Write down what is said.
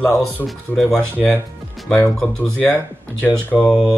Dla osób, które właśnie mają kontuzję i ciężko